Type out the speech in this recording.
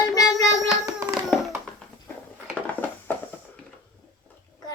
Bla, bla, bla.